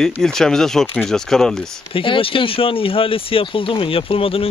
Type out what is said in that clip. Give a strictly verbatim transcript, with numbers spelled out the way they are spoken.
İlçemize sokmayacağız, kararlıyız. Evet, Peki başkanım, şu an ihalesi yapıldı mı? Yapılmadan önce